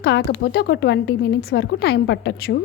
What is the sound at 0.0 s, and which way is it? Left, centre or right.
Speech, left.